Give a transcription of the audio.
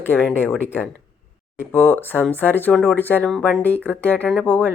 ഒക്കെ വേണ്ടേ ഓടിക്കാൻ? ഇപ്പോൾ സംസാരിച്ചുകൊണ്ട് ഓടിച്ചാലും വണ്ടി കൃത്യമായിട്ട് തന്നെ പോകുമല്ലോ.